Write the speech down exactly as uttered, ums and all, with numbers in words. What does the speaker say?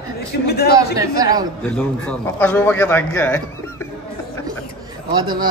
كمدها ماشي كمدها. دير لهم مصارنا. مابقاش هو كيضحك كاع. هو دابا.